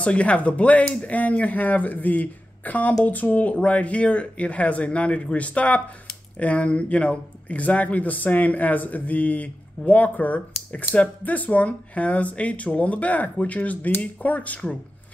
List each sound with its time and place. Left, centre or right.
0.0 s speech: left